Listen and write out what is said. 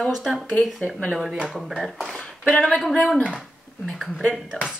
Gusta, ¿qué hice? Me lo volví a comprar. Pero no me compré uno, me compré dos.